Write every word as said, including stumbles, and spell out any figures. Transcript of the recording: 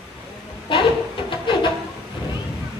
Cái.